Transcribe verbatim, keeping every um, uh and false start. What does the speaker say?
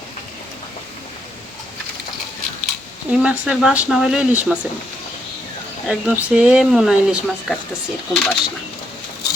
এই মাছের বাসনা হলো ইলিশ মাছের মতো, একদম সেম মনে হয় ইলিশ মাছ কাটতেছি এরকম বাসনা।